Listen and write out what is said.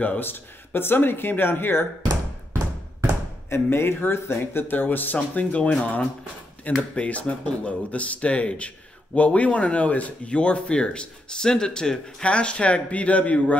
Ghost, but somebody came down here and made her think that there was something going on in the basement below the stage. What we want to know is your fears. Send it to hashtag BWRun.